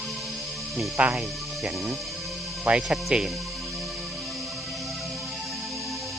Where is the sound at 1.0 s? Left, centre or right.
Right.